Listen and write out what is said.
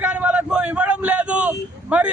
కాని వాళ్ళకు ఇవ్వడం లేదు. మరి.